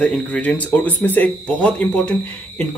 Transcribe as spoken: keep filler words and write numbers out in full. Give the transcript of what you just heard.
Ingredients, और उसमें से एक बहुत इंपॉर्टेंट।